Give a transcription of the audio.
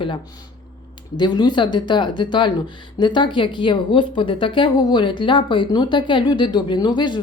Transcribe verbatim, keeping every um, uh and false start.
Дивлюся дета- детально, не так, як є, господи, таке говорять, ляпають, ну таке, люди добрі, ну ви ж.